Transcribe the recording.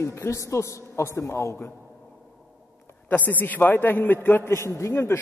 Christus aus dem Auge, dass sie sich weiterhin mit göttlichen Dingen